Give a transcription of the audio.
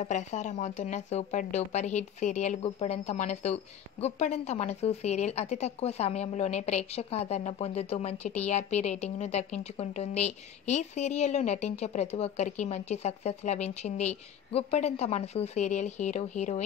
ప్రసారమవుతున్న super duper hit serial Guppedantha Manasu. Guppedantha Manasu serial అతి తక్కువ సమయంలోనే ప్రేక్షకాదరణ పొందుతూ మంచి టీఆర్పీ రేటింగ్ను దక్కించుకుంటుంది. ఈ సీరియల్లో నటించే ప్రతి ఒక్కరికి మంచి సక్సెస్ లభించింది. Guppedantha Manasu serial hero heroine.